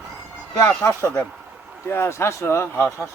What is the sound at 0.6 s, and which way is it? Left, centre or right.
A child's voice, left.